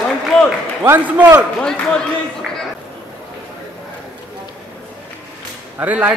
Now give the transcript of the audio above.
Once more, once more, once more please. अरे light.